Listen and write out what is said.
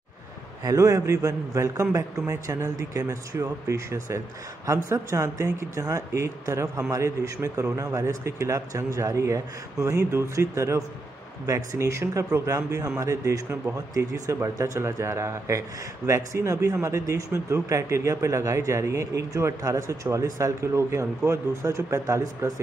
Hello everyone, welcome back to my channel the chemistry of precious health. हम सब जानते हैं कि जहां एक तरफ हमारे देश में कोरोना वायरस के खिलाफ जंग जारी है, वहीं दूसरी तरफ वैक्सीनेशन का प्रोग्राम भी हमारे देश में बहुत तेज़ी से बढ़ता चला जा रहा है। वैक्सीन अभी हमारे देश में दो क्राइटेरिया पे लगाई जा रही है, एक जो 18 से 44 साल के लोग हैं उनको और दूसरा जो 45 प्लस।